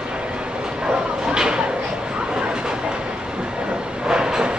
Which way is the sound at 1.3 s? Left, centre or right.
Right.